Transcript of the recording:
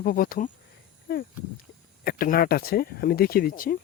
সর্বপ্রথম একটা নাট আছে, আমি দেখিয়ে দিচ্ছি।